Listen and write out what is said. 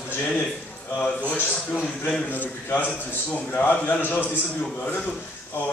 Uzbuđenje doći sa filmom i premijerno ga prikazati u svom gradu. Ja, nažalost, nisam bio u Beogradu.